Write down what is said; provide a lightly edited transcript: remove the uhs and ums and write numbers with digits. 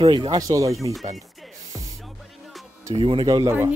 3. I saw those knees bend. Do you want to go lower?